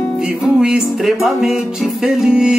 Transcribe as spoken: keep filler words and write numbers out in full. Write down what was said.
Vivo extremamente feliz.